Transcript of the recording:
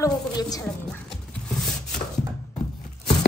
लोगों को भी अच्छा लगेगा।